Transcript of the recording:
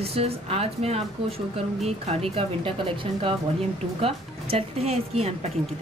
Sisters, आज मैं आपको शो करूंगी खादी का विंटर कलेक्शन का वॉल्यूम 2 का। चलते हैं इसकी अनपैकिंग की।